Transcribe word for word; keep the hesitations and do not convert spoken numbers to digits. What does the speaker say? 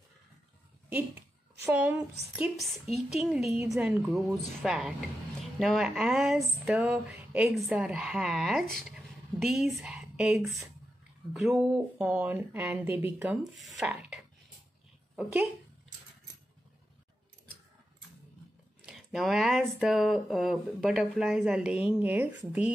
It forms, skips eating leaves and grows fat. Now as the eggs are hatched, these eggs grow on and they become fat. Okay. Now as the uh, butterflies are laying eggs, these